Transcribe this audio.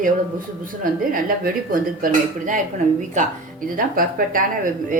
எவ்வளோ புசு புசுன்னு வந்து நல்லா வெடிப்பு வந்து பாருங்க. இப்படி தான் இருக்கணும் விவிகா. இதுதான் பர்ஃபெக்டான.